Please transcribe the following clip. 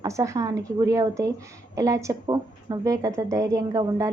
అసహనానికి గురి అవుతే ఎలా చెప్పు? నువ్వే కదా ధైర్యంగా ఉండాలి.